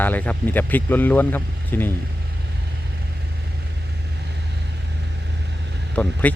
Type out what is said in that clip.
เลยครับ มีแต่พริกล้วนๆครับที่นี่ ต้นพริก